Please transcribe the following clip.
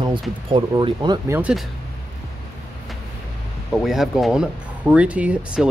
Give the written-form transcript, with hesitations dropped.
Panels with the pod already on it, mounted. But we have gone pretty silly.